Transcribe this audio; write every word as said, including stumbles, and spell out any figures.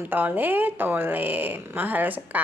Tole, tole, mahal sekali.